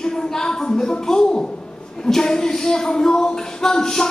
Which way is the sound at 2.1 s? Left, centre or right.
Centre.